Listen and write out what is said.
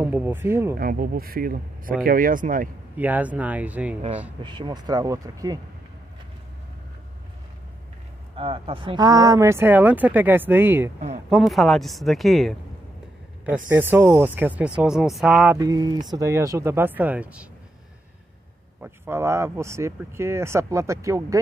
Um bulbofilo? É um bulbofilo. Isso aqui é o Yasnai. Yasnai, gente. É, deixa eu te mostrar outro aqui. Ah, tá sem flor. Marcelo, antes de você pegar isso daí, vamos falar disso daqui? Para as pessoas, que as pessoas não sabem, isso daí ajuda bastante. Pode falar você, porque essa planta aqui eu ganhei.